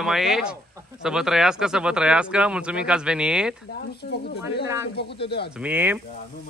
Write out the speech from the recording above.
Aici. Să vă trăiască, să vă trăiască. Mulțumim că ați venit. Nu sunt făcute de el, sunt făcute de alții. Mulțumim.